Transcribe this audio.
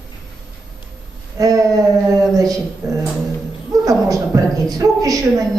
Значит, ну, там можно продлить срок еще на